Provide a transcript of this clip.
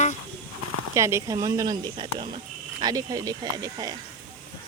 ક્યાં દેખાય? મને તો નથી દેખાતું આમાં. આ દેખાય, દેખાય, આ દેખાય.